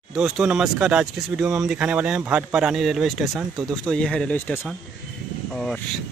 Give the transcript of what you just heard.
दोस्तों नमस्कार, आज की इस वीडियो में हम दिखाने वाले हैं भाटपार रानी रेलवे स्टेशन। तो दोस्तों ये है रेलवे स्टेशन और।